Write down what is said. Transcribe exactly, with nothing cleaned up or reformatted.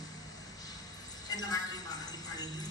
എന്ന വാക്കിനെ പണിയും.